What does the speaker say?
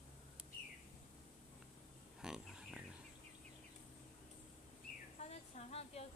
看一下，他在墙上雕。